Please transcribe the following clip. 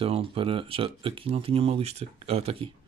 Então, para. Já, aqui não tinha uma lista. Ah, está aqui.